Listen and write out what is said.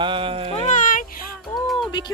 Bye. A.